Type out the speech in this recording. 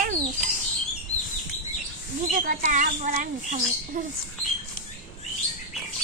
Dibe kota borang khamu.